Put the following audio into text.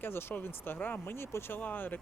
Я зайшов в інстаграм, мені почала.